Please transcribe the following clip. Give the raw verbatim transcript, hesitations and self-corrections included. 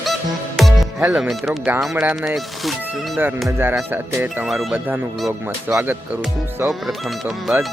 Hello મિત્રો, ગામડાના એક ખૂબ સુંદર નજારા સાથે તમારું બધાનું વ્લોગમાં સ્વાગત કરું છું. સૌ પ્રથમ તો.